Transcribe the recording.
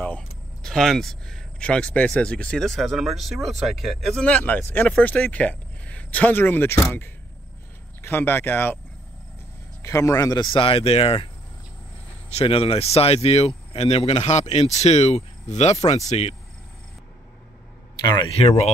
Tons of trunk space. As you can see, this has an emergency roadside kit. Isn't that nice? And a first aid kit. Tons of room in the trunk. Come back out. Come around to the side there. Show you another nice side view. And then we're going to hop into the front seat. All right, here we're all